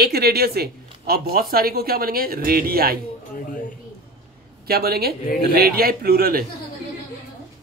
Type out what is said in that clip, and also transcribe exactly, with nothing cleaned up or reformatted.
एक रेडियस है और बहुत सारे को क्या बोलेंगे? रेडियाई। क्या बोलेंगे? रेडियाई प्लूरल है।